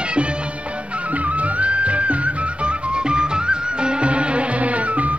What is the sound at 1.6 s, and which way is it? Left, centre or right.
Music, right.